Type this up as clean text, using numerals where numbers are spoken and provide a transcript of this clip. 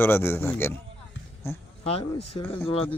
জোড়া দিতে থাকেন। হ্যাঁ, ওই ছেড়ে জোড়া।